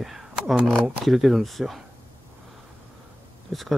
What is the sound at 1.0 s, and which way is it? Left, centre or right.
Speech, centre.